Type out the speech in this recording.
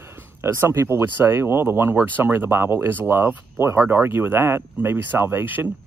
Some people would say, well, the one-word summary of the Bible is love. Boy, hard to argue with that. Maybe salvation.